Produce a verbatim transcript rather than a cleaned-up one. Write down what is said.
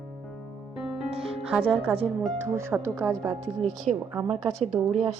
হাজার কাজের মধ্যেও শত কাজ বাতিল রেখেও আমার কাছে দৌড়ে আসা।